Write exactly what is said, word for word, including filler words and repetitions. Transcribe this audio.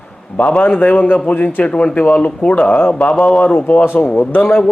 బాబాని దైవంగా పూజించేటువంటి వాళ్ళు కూడా బాబావారు ఉపవాసం వద్దన్నా కూడా.